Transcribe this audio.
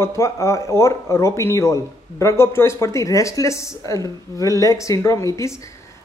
અથવા or ropinirole. Drug of choice for the restless leg syndrome, it is.